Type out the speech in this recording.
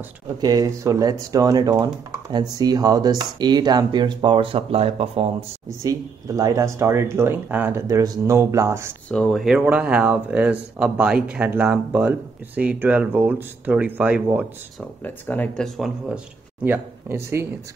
Okay, so let's turn it on and see how this 8 amperes power supply performs. You see, the light has started glowing and there is no blast. So here what I have is a bike headlamp bulb. You see, 12 volts, 35 watts. So let's connect this one first. Yeah, you see, it's